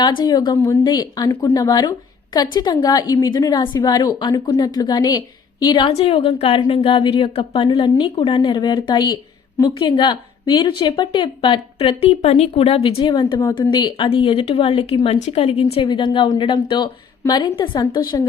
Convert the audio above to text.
రాజయోగం ఉంది అనుకున్న వారు ఖచ్చితంగా ఈ మిథున రాశి వారు అనుకున్నట్లుగానే ఈ రాజయోగం కారణంగా వీరి యొక్క పనులన్నీ కూడా నెరవేరుతాయి. ముఖ్యంగా వీరు చేపట్టే ప్రతి పని కూడా విజయవంతమవుతుంది. అది ఎదుటి వాళ్ళకి మంచి కలిగించే విధంగా ఉండడంతో మరింత సంతోషంగా.